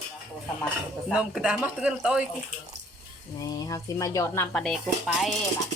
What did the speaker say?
นมกระดาษมาเตือนต้อย นี่เฮาสิมาหยอดน้ำปลาแดกลงไปบัด